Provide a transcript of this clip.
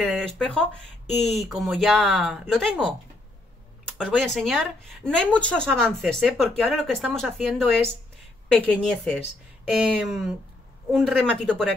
En el espejo y como ya lo tengo, os voy a enseñar. No hay muchos avances, ¿eh? Porque ahora lo que estamos haciendo es pequeñeces. Un rematito por aquí.